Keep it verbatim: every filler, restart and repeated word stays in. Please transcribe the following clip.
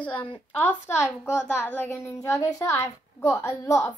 Um, after I've got that Lego Ninjago set, I've got a lot of